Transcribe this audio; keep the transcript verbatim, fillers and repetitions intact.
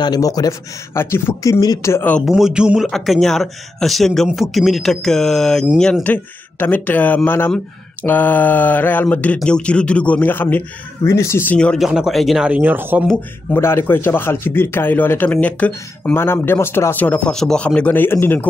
Naa ni moo ko def ci fukki minute bu ma juumul ak ñaar séngam, fukki minute ak ñeent tamit. Maanaam Real Madrid ñëw ci Rodrigo mi nga xam ne Vinicius Junior jox na ko ay ginaar yu ñor xomb, mu daal di koy cabaxal ci biir camp yi. Loole tamit nekk maanaam démonstration de force boo xam ne gone yi indi nañ ko.